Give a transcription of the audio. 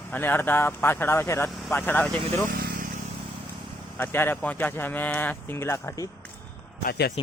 અને અડધા પાછળ આવે છે, રથ પાછળ આવે છે મિત્રો. અત્યારે પહોંચ્યા છે અમે સિંગલા ઘાટી. આ છે.